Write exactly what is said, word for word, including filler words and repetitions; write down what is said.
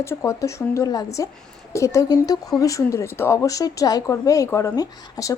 কত সুন্দর লাগছে, খেতেও কিন্তু খুবই সুন্দর হয়েছে। তো অবশ্যই ট্রাই করবে এই গরমে, আশা।